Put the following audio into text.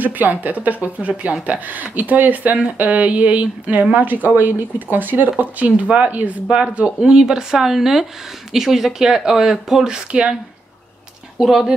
Że piąte, to też powiedzmy, że piąte. I to jest ten jej Magic Away Liquid Concealer, odcień 2, jest bardzo uniwersalny, jeśli chodzi o takie polskie urody.